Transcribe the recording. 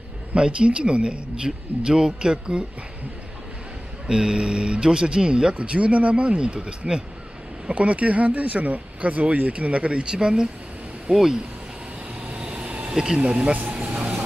1日のね、乗客、乗車人員約17万人とですね、この京阪電車の数多い駅の中で一番ね、多い駅になります。